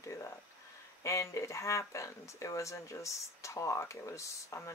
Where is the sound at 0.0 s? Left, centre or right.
Left.